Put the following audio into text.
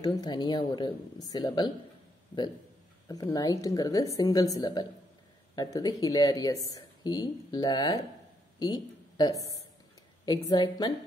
தனியாக ஒரு syllable, well. அப்புறம் நைட்டுங்கிறது சிங்கிள் சிலபல். அடுத்தது hilarious, he லேர் E S. Excitement.